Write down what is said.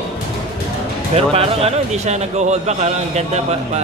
Pero parang ano, hindi siya nag-hold back. Parang ang ganda pa.